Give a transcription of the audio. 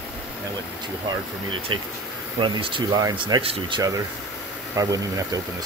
That wouldn't be too hard for me to run these two lines next to each other. Probably wouldn't even have to open this.